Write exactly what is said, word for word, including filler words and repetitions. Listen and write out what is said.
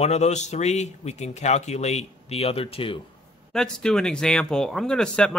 One of those three, we can calculate the other two. Let's do an example. I'm gonna set my